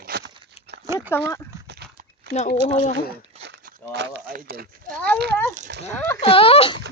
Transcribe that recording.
Yan ka nga. Nauuhaw ako. Kawawa kayo dyan. Ah!